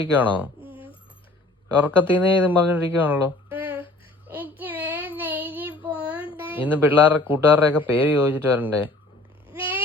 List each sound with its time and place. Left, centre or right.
0.2 s speech: centre
1.8 s speech: centre
4.3 s child singing: centre
6.4 s speech: centre
9.5 s a sound: centre